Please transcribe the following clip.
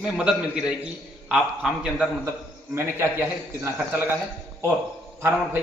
में मदद मिलती रहेगी। आप फार्म के अंदर मतलब मैंने क्या किया है, कितना खर्चा लगा है और फार्मर भाई।